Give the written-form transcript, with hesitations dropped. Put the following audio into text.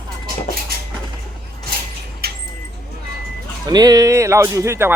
วันนี้เราอยู่ที่จังหวัด